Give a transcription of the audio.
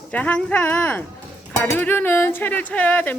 자, 항상 가류류는 채를 쳐야 됩니다.